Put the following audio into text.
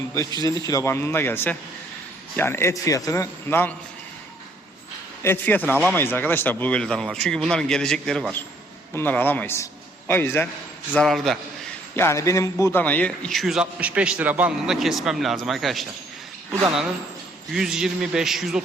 350 kilo bandında gelse yani et fiyatını alamayız arkadaşlar bu böyle danalar. Çünkü bunların gelecekleri var. Bunları alamayız. O yüzden zararda. Yani benim bu danayı 265 lira bandında kesmem lazım arkadaşlar. Bu dananın 125-130